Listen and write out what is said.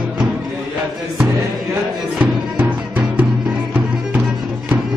(no speech)